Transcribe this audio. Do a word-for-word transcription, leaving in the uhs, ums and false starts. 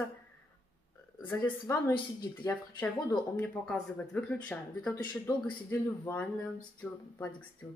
Залез в ванну и сидит. Я включаю воду, он мне показывает, выключаю. Где-то вот еще долго сидели в ванной, он сидел, Владик сидел.